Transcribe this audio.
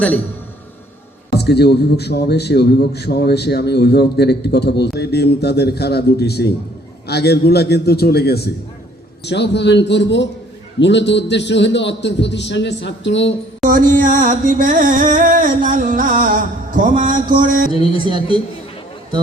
আলী। আজকে যে অভিভাবক সমাবেশ, সেই অভিভাবক সমাবেশে আমি অভিভাবকদের একটি কথা বলতে ডিম তাদের খাড়া দুটি শিং, আগেরগুলা কিন্তু চলে গেছে। উৎসাহ প্রদান করব। মূলত উদ্দেশ্য হলো অত্র প্রতিষ্ঠানের ছাত্র করিয়া দিবেন আল্লাহ ক্ষমা করে। জেনে গেছি আর কি। তো।